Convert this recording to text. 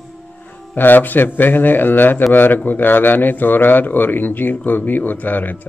आपसे पहले अल्लाह तबारक व तआला ने तौरात और इंजील को भी उतारा था।